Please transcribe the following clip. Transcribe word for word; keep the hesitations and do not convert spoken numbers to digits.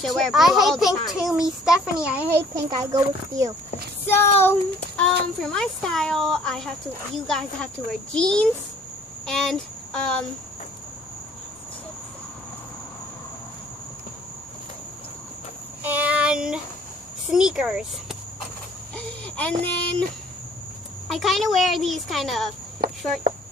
To wear blue all the I hate pink time. Too. Me, Stephanie. I hate pink. I go with you. So, um, for my style, I have to. You guys have to wear jeans and um. And sneakers. And then I kind of wear these kind of short.